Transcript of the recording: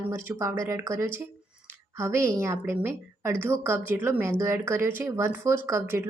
મરચું powder add કર્યો છે. હવે અહીંયા આપણે મેં અડધો કપ જેટલો મેંદો એડ કર્યો છે, 1/4 કપ જેટલો.